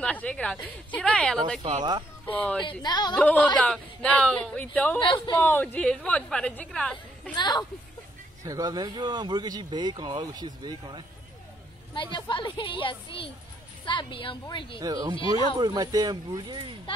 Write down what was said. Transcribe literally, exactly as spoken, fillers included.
Não achei graça. Tira ela daqui. Posso falar? Pode. Não, não Duda, pode. Não, então responde, responde, para de graça. Não. Você gosta mesmo de um hambúrguer de bacon logo, X-bacon, né? Mas eu falei assim, sabe, hambúrguer? É, hambúrguer, hambúrguer, mas tem hambúrguer. Tá.